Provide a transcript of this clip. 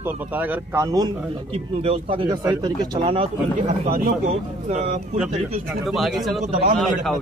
और बताया, अगर कानून की व्यवस्था को अगर सही तरीके से चलाना हो तो उनके अधिकारियों को पूरी तरीके से आगे चलो, दबाव में नहीं रखना।